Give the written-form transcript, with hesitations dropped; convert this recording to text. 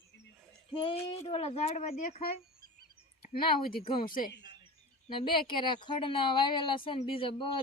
ઠેઠ ઓલા ઝાડવા દેખાય ના સુધી ઘઉં છે ને બે કેરા ખડના વાવેલા છે ને બીજા.